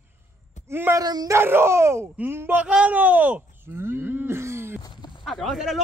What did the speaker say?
¡Merendero! ¡Bacano! Sí. Ah, te vas a hacer el